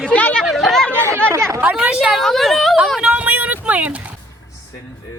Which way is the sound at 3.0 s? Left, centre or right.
Centre.